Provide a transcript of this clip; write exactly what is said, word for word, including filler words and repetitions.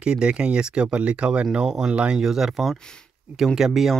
देखें ये इसके ऊपर लिखा हुआ है no online user found, क्योंकि अभी।